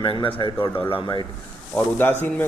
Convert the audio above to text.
Magnesite और dolomite. और उदासीन में